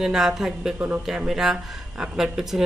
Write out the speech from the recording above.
না থাকবে কোনো ক্যামেরা, আপনার পেছনে।